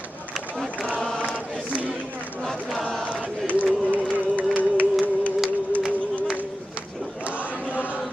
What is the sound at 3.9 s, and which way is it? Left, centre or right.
Music, right.